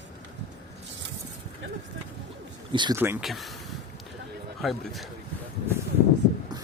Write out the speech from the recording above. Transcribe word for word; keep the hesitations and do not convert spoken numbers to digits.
І світленьке. Хайбрид.